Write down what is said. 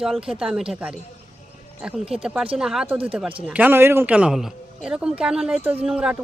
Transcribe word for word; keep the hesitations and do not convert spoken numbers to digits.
জল খেতাম এঠেকারি, এখন খেতে পারছি না, হাতও ধুতে পারছি না। কেন এরকম কেন হলো? এরকম কেন হলে? এই তো নোংরা।